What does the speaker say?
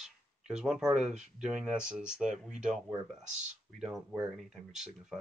Because one part of doing this is that we don't wear vests. We don't wear anything which signifies.